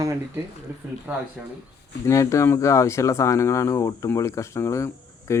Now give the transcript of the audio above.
വേണ്ടിയിട്ട് ഒരു ഫിൽറ്റർ ആവശ്യമാണ്. ഇതിനായിട്ട് നമുക്ക് ആവശ്യമുള്ള സാധനങ്ങളാണ് ഓട്ടുംപൊളി കഷ്ണങ്ങൾ.